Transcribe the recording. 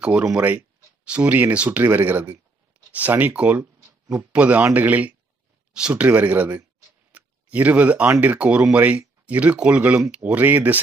ஒரு முறை சூரியனை சுற்றி வருகிறது. சனிக்கோள் 30 ஆண்டுகளில் சுற்றி வருகிறது. 20 ஆண்டிற்கு ஒரு முறை இரு கோள்களும் ஒரே திசை.